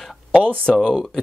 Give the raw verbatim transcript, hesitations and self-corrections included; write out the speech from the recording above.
Also,